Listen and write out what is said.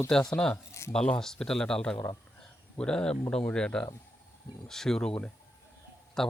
আছে না, ভালো হসপিটালে একটা আলট্রা করান, ওইটা মোটামুটি একটা শিওর বলে। তারপর।